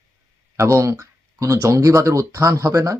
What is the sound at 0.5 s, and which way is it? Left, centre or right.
Speech, right.